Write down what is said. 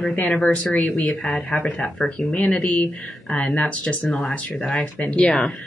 100th anniversary. We have had Habitat for Humanity, and that's just in the last year that I've been here. Yeah.